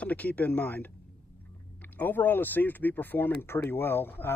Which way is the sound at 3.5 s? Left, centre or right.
Left.